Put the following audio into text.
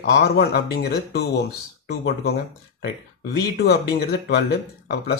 R1 அப்படிங்கிறது 2 ohms, 2 போட்டுக்கோங்க. Right, V2 அப்படிங்கிறது 12, அப்போ ப்ளஸ்.